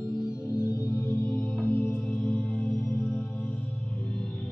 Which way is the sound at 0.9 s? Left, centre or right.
Left.